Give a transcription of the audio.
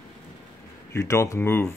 You don't move.